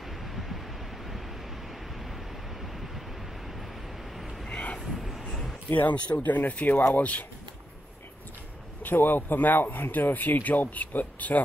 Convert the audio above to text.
Yeah, I'm still doing a few hours to help them out and do a few jobs, but